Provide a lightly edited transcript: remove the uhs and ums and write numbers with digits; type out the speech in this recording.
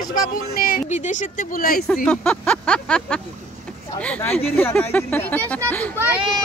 বাবু নে বিদেশেতে বুলাইছি। Nigeria, Nigeria. বিদেশ না দুবাই।